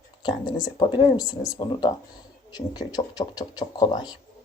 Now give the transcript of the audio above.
Kendiniz yapabilir misiniz bunu da? Çünkü çok çok çok çok kolay.